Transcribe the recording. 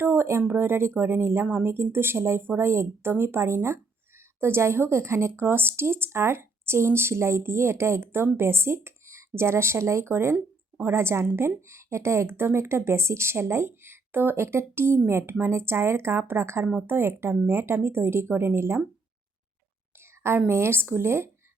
Embroidery করে নিলাম। আমি কিন্তু সেলাই ফোড়াই একদমই পারি না। তো যাই হোক, এখানে ক্রস স্টিচ আর চেইন সেলাই দিয়ে, এটা একদম বেসিক, যারা সেলাই করেন ওরা জানবেন এটা একদম একটা বেসিক সেলাই। তো একটা টি ম্যাট, মানে চায়ের কাপ রাখার মতো একটা ম্যাট আমি তৈরি করে নিলাম। আর মেয়ের স্কুলে